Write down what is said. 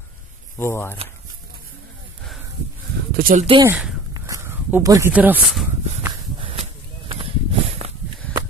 वो आ रहा है। तो चलते हैं ऊपर की तरफ।